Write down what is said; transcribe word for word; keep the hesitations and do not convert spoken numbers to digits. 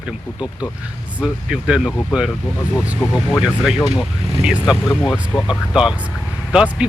Напрямку, тобто з південного берегу Азовського моря, з району міста Приморсько-Ахтарськ, та з